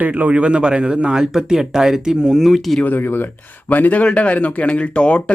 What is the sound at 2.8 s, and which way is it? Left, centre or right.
A man's voice, left.